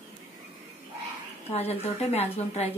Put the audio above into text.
కాజల్ తోటే maximum try.